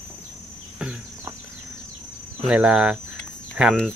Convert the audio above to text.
Này là hành.